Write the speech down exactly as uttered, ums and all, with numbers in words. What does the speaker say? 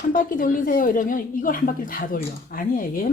한 바퀴 돌리세요 이러면 이걸 한 바퀴를 다 돌려. 아니에요. 얘.